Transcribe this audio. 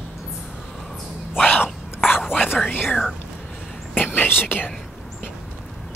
Well, our weather here in Michigan.